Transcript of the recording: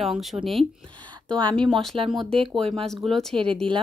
অংশ নেই। তো আমি মশলার মধ্যে কই মাছগুলো ছেড়ে দিলাম।